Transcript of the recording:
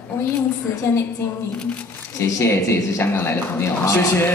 我用时间来经营。谢谢，这也是香港来的朋友啊。谢谢。